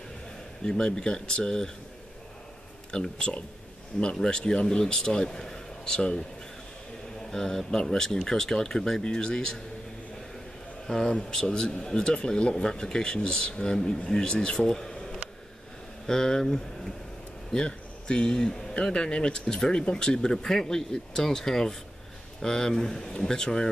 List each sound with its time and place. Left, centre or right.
0.7 s speech: centre
2.9 s speech: left
7.2 s speech: centre
11.1 s speech: left
19.4 s speech: centre
19.7 s speech: left